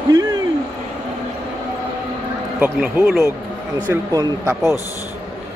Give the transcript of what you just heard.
Pag nahulog ang cellphone, tapos.